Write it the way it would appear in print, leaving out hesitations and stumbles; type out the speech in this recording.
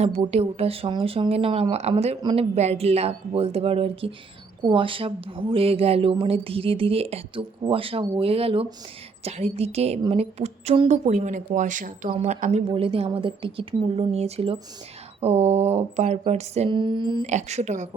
আর বোটে ওঠার সঙ্গে সঙ্গে না আমাদের মানে ব্যাড লাক বলতে পারো আর কি, কুয়াশা ভরে গেল। মানে ধীরে ধীরে এত কুয়াশা হয়ে গেল চারিদিকে, মানে প্রচণ্ড পরিমাণে কুয়াশা। তো আমি বলে দিই, আমাদের টিকিট মূল্য নিয়েছিল পার পারসন 100 টাকা।